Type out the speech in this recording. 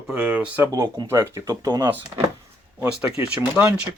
Все було в комплекті. Тобто у нас ось такий чемоданчик.